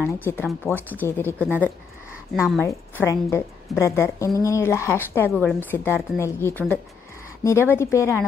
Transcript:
ചിത്രം പോസ്റ്റ് ചെയ്തിരിക്കുന്നത്. നമ്മൾ, ഫ്രണ്ട്, ബ്രദർ എന്നിങ്ങനെയുള്ള ഹാഷ്ടാഗുകളും സിദ്ധാർത്ഥ് നൽകിയിട്ടുണ്ട്. നിരവധി പേരാണ്.